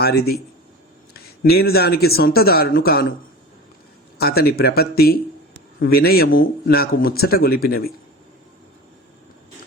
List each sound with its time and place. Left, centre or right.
0.0 s speech: left
4.2 s speech: left